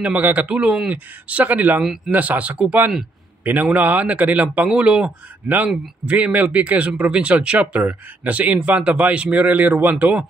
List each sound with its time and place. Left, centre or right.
0.0 s speech: right